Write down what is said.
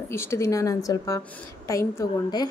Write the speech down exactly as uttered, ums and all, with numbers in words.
ಇಷ್ಟು ದಿನ ನಾನು ಸ್ವಲ್ಪ ಟೈಮ್ ತೊಗೊಂಡೆ.